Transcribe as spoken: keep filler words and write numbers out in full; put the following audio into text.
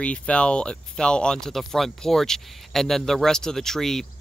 Fell, fell onto the front porch, and then the rest of the tree.